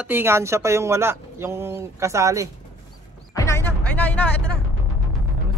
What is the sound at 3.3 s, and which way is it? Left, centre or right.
Music, centre.